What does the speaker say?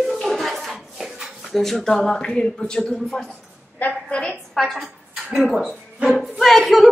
Domnișor, dar la creier procedură nu faceți. Dacă doriți, facem. Vin încoace. Vechi, eu nu.